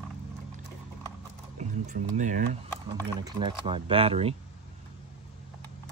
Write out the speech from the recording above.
And then from there, I'm going to connect my battery.